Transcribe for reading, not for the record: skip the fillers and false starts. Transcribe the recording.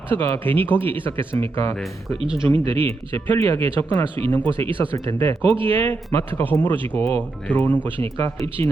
마트가 괜히 거기에 있었겠습니까? 네. 그 인천 주민들이 이제 편리하게 접근할 수 있는 곳에 있었을 텐데 거기에 마트가 허물어지고 네. 들어오는 곳이니까 입지는.